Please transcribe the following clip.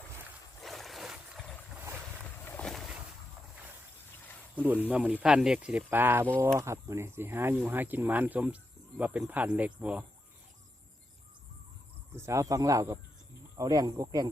มาลุ้นว่ามื้อนี้พรานเล็กสิได้ปลาบ่ครับ มื้อนี้สิหาอยู่หากินหมานสมว่าเป็นพรานเล็กบ่ ผู้สาวฝั่งลาวก็เอาแรงอกแรง